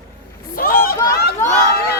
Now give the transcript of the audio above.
Sokakları.